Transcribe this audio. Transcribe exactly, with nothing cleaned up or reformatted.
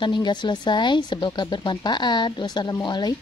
Hingga selesai, semoga bermanfaat. Wassalamualaikum.